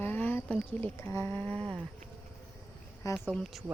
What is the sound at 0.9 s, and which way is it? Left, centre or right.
Speech, left.